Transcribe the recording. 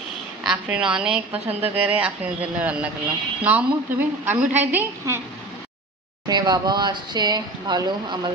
আফরিন অনেক পছন্দ করে, আফরিনের জন্য রান্না করলাম। না আম্মু, তুমি, আমি উঠাই দিই। হ্যাঁ। বাবাও আসছে, ভালো আমাদের।